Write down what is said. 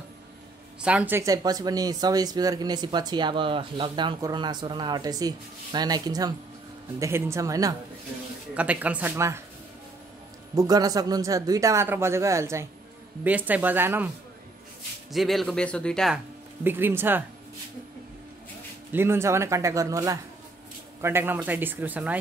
Sound check चाहिँ पछि पनि सबै स्पिकर किनेपछि पछि अब लकडाउन कोरोना सोरोना हटेपछि नयाँ नयाँ किन्छौँ अनि देखाइदिन्छौँ होइन। कतै कन्सर्टमा बुक गर्न सक्नुहुन्छ। दुईवटा मात्र बजेको अहिले चाहिँ, बेस चाहिँ बजाएनौँ, जेबिएलको बेस हो दुईवटा, बिक्री पनि छ। लिनुहुन्छ भने कन्ट्याक्ट गर्नु होला, कन्ट्याक्ट नम्बर चाहिँ डिस्क्रिप्सनमा है।